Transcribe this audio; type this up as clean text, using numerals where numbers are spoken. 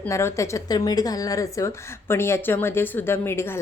आहोत त्याच्यात तर मीठ घालणारच आहोत, पण याच्यामध्ये सुद्धा मीठ घाल.